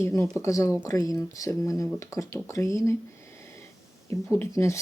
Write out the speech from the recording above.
Ну, показала Україну. Це в мене от карта України. І будуть не.